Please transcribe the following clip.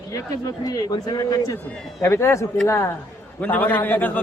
एकच बकरी आहे, पण सगळ्या कच्चेच आहे. त्या भितर सुटेल ना. कोणती बकरी? एकच.